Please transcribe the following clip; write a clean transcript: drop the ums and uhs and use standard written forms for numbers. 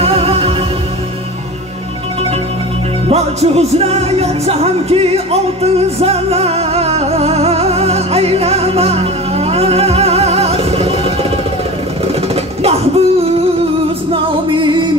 Balchiq uzra yotsa hamki oltin zarlar aylamas. Mahbus nomin.